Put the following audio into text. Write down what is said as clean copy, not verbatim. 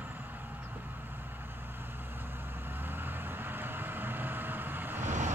(no speech)